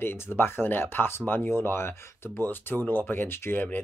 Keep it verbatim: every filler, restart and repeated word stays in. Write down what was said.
It into the back of the net past Manuel Neuer to put us two nil up against Germany.